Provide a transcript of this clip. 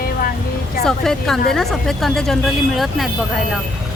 वांगी. सफेद कांदे ना, सफेद कांदे जनरली मिळत नाहीत बघायला.